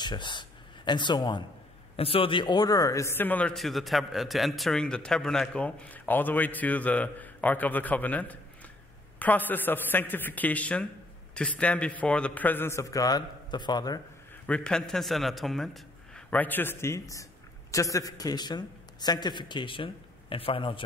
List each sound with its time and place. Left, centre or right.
0.0 s a man's voice: centre
14.4 s a man's voice: centre; by 20.8 s left